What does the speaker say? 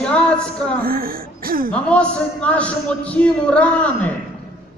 Азіатська наносить нашому тілу рани.